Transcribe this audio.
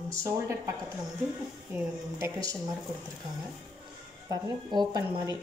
Shoulder பக்கத்தில் வந்து decoration மாதிரி கொடுத்துருக்காங்க. பாருங்கள், ஓப்பன் மாதிரி.